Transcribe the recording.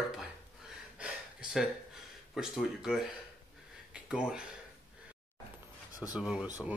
But like I said, first do it, you're good. Keep going. So this is something.